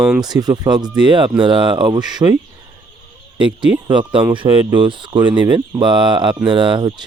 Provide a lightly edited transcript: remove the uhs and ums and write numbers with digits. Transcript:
সিপ্রোফ্লক্স দিয়ে আপনারা অবশ্যই একটি রক্তামশয়ের ডোজ করে নেবেন, বা আপনারা হচ্ছে।